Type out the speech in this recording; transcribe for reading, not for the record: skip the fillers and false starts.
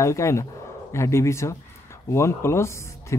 आयो कि आएन? यहाँ डिभी छ 1 प्लस।